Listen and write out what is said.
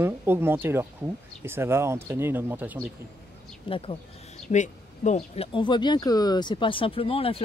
Augmenter leurs coûts et ça va entraîner une augmentation des prix. D'accord. Mais bon, on voit bien que c'est pas simplement l'inflation.